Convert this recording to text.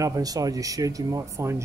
Up inside your shed you might find